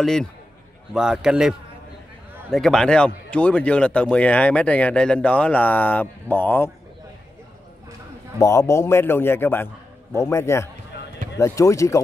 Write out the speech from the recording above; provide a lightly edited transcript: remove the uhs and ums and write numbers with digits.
Linh và canh liêm. Đây các bạn thấy không? Chuối Bình Dương là từ 12 m đây nha, đây lên đó là bỏ 4 m luôn nha các bạn. 4 m nha. Là chuối chỉ còn.